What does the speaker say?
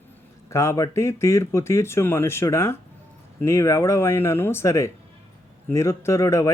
కాబట్టి తీర్పు తీర్చు మనుష్యుడా, నీవెవడవైనను సరే, నిరుత్తరుడవై.